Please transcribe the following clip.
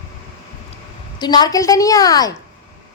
তুই নারকেলটা নিয়ে আয়।